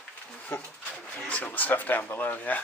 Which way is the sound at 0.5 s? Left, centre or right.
Left.